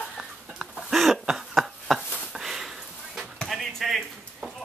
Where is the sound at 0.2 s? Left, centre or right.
Centre.